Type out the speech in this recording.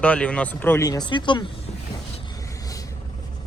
Далі у нас управління світлом.